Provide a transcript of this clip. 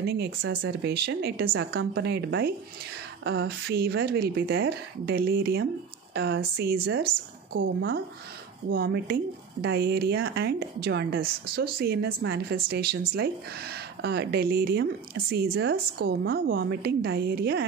Exacerbation, it is accompanied by fever will be there, delirium, seizures, coma, vomiting, diarrhea and jaundice. So CNS manifestations like delirium, seizures, coma, vomiting, diarrhea.